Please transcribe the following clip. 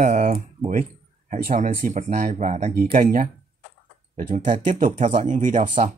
Bổ ích, hãy cho Nancy một like và đăng ký kênh nhé, để chúng ta tiếp tục theo dõi những video sau.